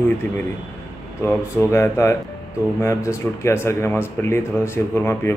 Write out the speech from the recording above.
हुई थी मेरी, तो अब सो गया था। तो मैं अब जस्ट उठ के असर की नमाज़ पढ़ ली, थोड़ा सा शीर खुरमा पियूँगा।